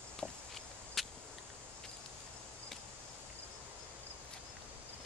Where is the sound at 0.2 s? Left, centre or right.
Centre.